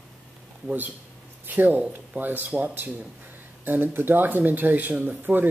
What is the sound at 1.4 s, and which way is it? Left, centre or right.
Speech, right.